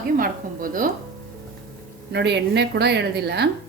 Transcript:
ಮಾಡ್ಕೊಬೋದು. ನೋಡಿ, ಎಣ್ಣೆ ಕೂಡ ಎಳೆದಿಲ್ಲ.